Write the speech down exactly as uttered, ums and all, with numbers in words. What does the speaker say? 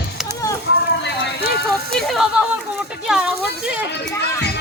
সত্যি রে বাবা, আমার কোমরটা কি আরাম হচ্ছে।